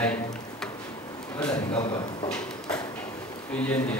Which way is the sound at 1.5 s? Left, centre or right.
Centre.